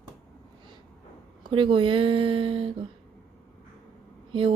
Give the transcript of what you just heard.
그리고 얘도 얘.